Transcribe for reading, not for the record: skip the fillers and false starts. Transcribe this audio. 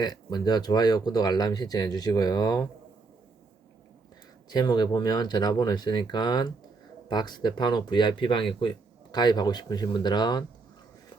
먼저 좋아요, 구독, 알람 신청해 주시고요. 제목에 보면 전화번호 있으니까 박스테파노 VIP방에 가입하고 싶으신 분들은